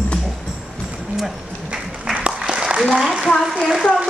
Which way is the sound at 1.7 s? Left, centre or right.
Right.